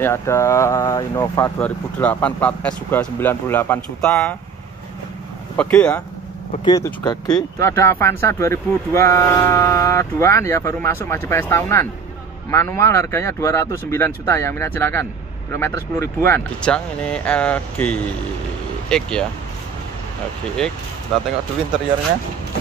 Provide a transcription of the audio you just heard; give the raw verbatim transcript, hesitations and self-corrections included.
Ini ada Innova dua ribu delapan plat S juga sembilan puluh delapan juta. P G ya. P G itu juga G. Itu ada Avanza dua ribu dua puluh duaan ya, baru masuk, masih P S tahunan. Manual harganya dua ratus sembilan juta, yang minat silakan. Kilometer sepuluh ribuan. Kijang ini L G X ya. L G X. Kita tengok dulu interiornya.